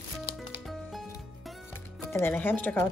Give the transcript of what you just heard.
And then a hamster called